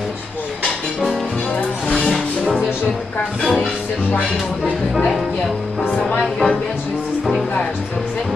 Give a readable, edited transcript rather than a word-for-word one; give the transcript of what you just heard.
Да. Те же концы, все твои вот эта энергия, ты сама ее опять же состригаешь. Тебе обязательно.